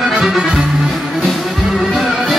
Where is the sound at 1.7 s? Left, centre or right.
Centre.